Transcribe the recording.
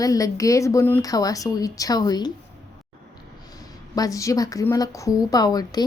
लगेच बनवून खावा असं इच्छा होईल. बाजरीची भाकरी मला खूप आवडते.